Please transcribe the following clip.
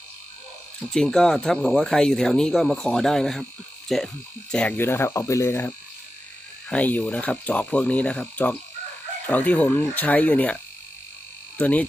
จริงๆก็ถ้าเผื่อว่าใครอยู่แถวนี้ก็มาขอได้นะครับ แจกอยู่นะครับ เอาไปเลยนะครับ ให้อยู่นะครับ จอกพวกนี้นะครับ จอก ที่ผมใช้อยู่เนี่ย ตัวนี้